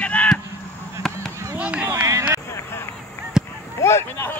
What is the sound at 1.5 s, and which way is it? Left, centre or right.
Run, right.